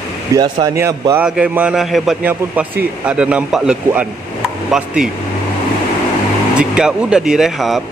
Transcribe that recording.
Biasanya bagaimana hebatnya pun pasti ada nampak lekukan. Pasti. Jika udah direhab,